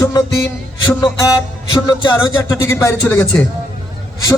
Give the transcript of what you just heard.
03 01 04, ওই যে একটা টিকিট বাইরে চলে গেছে।